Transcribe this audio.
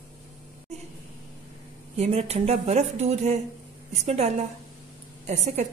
ये मेरा ठंडा बर्फ दूध है, इसमें डाला ऐसे करके।